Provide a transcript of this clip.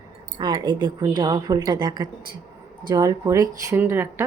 আর এই দেখুন জবা ফুলটা দেখাচ্ছে, জল পড়ে কি সুন্দর একটা।